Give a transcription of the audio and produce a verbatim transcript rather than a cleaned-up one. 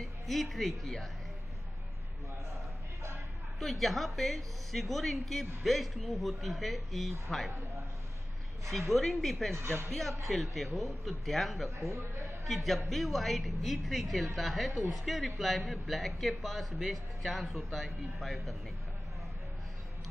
ई three किया है। तो यहाँ पे चिगोरिन की बेस्ट मूव होती है ई फाइव। चिगोरिन डिफेंस जब भी आप खेलते हो तो ध्यान रखो कि जब भी white E three खेलता है तो उसके रिप्लाई में ब्लैक के पास बेस्ट चांस होता है ई फाइव करने का।